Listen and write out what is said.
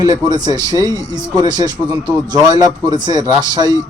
মিলে করেছে, সেই স্কোরে শেষ পর্যন্ত জয়লাভ করেছে রাজশাহী।